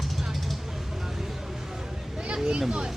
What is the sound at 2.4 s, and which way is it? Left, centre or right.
Vehicle, right.